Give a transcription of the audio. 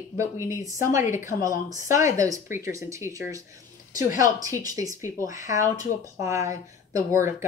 But we need somebody to come alongside those preachers and teachers to help teach these people how to apply the Word of God.